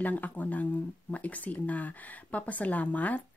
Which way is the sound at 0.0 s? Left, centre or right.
Left.